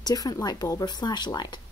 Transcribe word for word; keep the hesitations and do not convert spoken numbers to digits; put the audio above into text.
Different light bulb or flashlight.